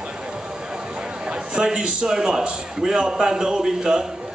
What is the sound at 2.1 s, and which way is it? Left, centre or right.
A man's voice, right.